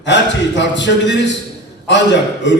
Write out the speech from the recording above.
Her şeyi tartışabiliriz ancak.